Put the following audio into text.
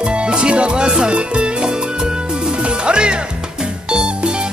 Luchito Abaza. ¡Arriba!